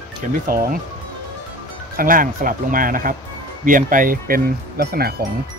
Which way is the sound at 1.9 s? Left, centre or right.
Right.